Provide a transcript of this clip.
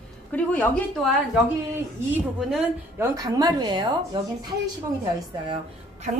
그리고 여기 또한 여기 이 부분은 여기 강마루예요. 여긴 타일 시공이 되어 있어요.